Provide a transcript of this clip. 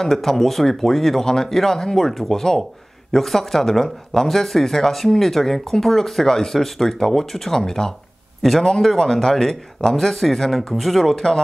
듯한 모습이 보이기도 하는 이러한 행보를 두고서 역사학자들은 람세스 2세가 심리적인 콤플렉스가 있을 수도 있다고 추측합니다. 이전 왕들과는 달리 람세스 2세는 금수저로 태어난